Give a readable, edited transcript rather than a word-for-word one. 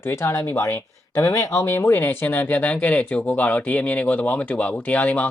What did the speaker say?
တွေးထားလိုက်မိပါတယ်။ဒါပေမဲ့အောင်မြင်မှုတွေနဲ့ရှင်သန်ဖြတ်သန်းခဲ့တဲ့ဂျိုကိုကတော့ဒီအမြင်တွေကိုသဘောမတူပါဘူး။ဒီဟာဒီမှာ